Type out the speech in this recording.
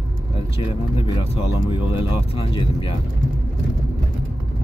Bəlkə elə mən də bir at alım bu yolu elə atla gedim gəlim.